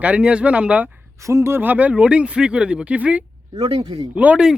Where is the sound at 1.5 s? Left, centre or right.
Right.